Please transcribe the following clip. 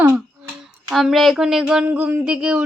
আমরা এখন এখন ঘুম থেকে।